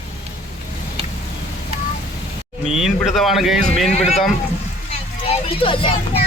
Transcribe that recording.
മീൻ പിടുത്തമാണ് guys, മീൻ പിടുത്തം.